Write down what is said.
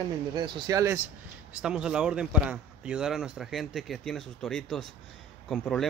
En mis redes sociales estamos a la orden para ayudar a nuestra gente que tiene sus toritos con problemas.